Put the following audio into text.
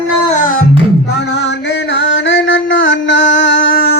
தானே நானே நன்னா.